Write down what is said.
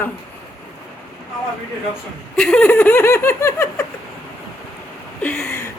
আমার ভিডিও সবসময়।